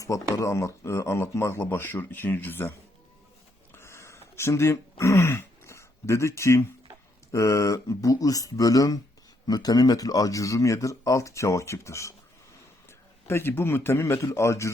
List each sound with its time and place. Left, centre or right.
0.0 s speech: left
3.7 s throat clearing: left
7.3 s speech: left
13.2 s speech: left